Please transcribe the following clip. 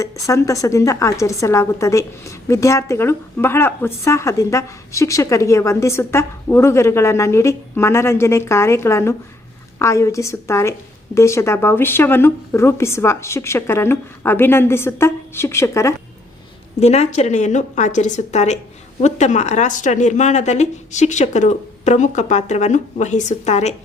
ಸಂತಸದಿಂದ ಆಚರಿಸಲಾಗುತ್ತದೆ. ವಿದ್ಯಾರ್ಥಿಗಳು ಬಹಳ ಉತ್ಸಾಹದಿಂದ ಶಿಕ್ಷಕರಿಗೆ ವಂದಿಸುತ್ತಾ ಉಡುಗೊರೆಗಳನ್ನು ನೀಡಿ ಮನರಂಜನೆ ಕಾರ್ಯಗಳನ್ನು ಆಯೋಜಿಸುತ್ತಾರೆ. ದೇಶದ ಭವಿಷ್ಯವನ್ನು ರೂಪಿಸುವ ಶಿಕ್ಷಕರನ್ನು ಅಭಿನಂದಿಸುತ್ತಾ ಶಿಕ್ಷಕರ ದಿನಾಚರಣೆಯನ್ನು ಆಚರಿಸುತ್ತಾರೆ. ಉತ್ತಮ ರಾಷ್ಟ್ರ ನಿರ್ಮಾಣದಲ್ಲಿ ಶಿಕ್ಷಕರು ಪ್ರಮುಖ ಪಾತ್ರವನ್ನು ವಹಿಸುತ್ತಾರೆ.